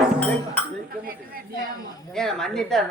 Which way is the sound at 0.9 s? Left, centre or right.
Right.